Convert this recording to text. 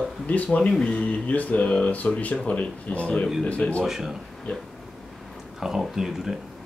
This morning we used the solution for his ear. That's why You wash. Yeah. How often you do that?